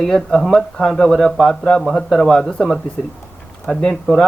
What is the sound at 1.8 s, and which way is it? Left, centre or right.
Speech, centre.